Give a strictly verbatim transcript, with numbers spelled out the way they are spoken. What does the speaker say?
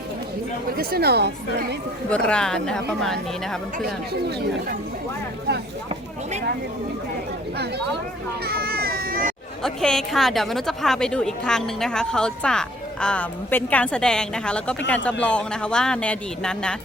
Perché sennò veramente โบราณนะคะ ประมาณนี้นะคะเพื่อนๆ โอเคค่ะ เดี๋ยวมนุษย์จะพาไปดูอีกทางหนึ่งนะคะ เขาจะอ่าเป็นการแสดงนะคะ แล้วก็เป็นการจำลองนะคะว่าในอดีตนั้นนะ